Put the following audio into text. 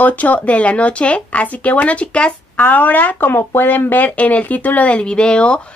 8 de la noche. Así que bueno, chicas, ahora como pueden ver en el título del video,